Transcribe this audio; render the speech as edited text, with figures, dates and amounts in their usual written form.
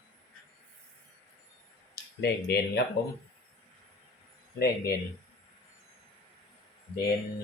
เลขเด่นครับผม เลขเด่น เด่น